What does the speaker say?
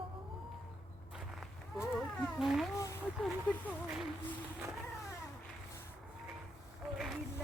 โปรดติดตามฉันกันก่อน